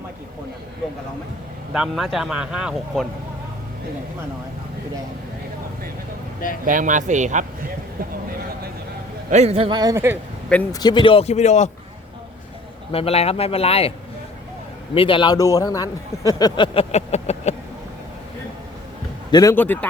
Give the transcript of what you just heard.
มากี่คนอะรวมกับเราไหม ดำน่าจะมา5-6 คน ที่ไหนที่มาน้อยคือแดง แดงมาสี่ครับ เฮ้ยไม่ใช่ไม่เป็นคลิปวิดีโอคลิปวิดีโอ ไม่เป็นไรครับไม่เป็นไร มีแต่เราดูทั้งนั้น อย่าลืมกดติดตาม